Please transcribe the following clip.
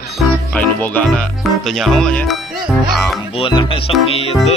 Ayo nu bogana teu nyaho nya. Ampun sok kitu.